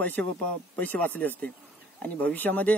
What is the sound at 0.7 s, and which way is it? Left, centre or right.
A man's voice, left.